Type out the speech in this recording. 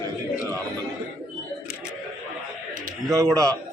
ఆనందంగా ఉంది. ఇంకా కూడా.